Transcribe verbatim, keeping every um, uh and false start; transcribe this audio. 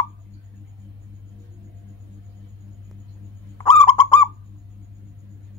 (no speech)